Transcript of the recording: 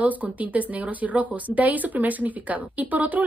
con tintes negros y rojos, de ahí su primer significado. Y por otro